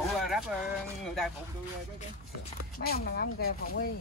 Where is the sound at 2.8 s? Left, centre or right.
Left.